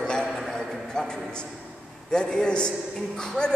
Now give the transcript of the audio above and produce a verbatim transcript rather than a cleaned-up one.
Latin American countries that is incredibly.